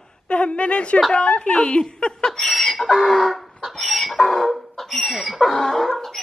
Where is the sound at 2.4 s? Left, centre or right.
Centre.